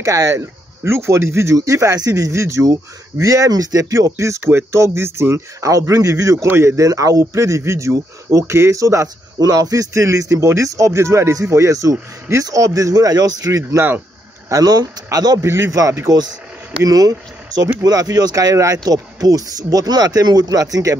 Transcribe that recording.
I look for the video. If I see the video where Mr. P of P Square talk this thing, I'll bring the video come here, then I will play the video, okay, so that una fit still listen. But this update wey I dey see for here, so this update wey I just read now, I don't believe am, because you know some people now fit just carry write up posts. But una tell me wetin una think.